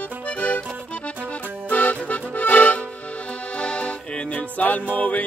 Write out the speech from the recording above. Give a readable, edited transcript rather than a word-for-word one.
En el Salmo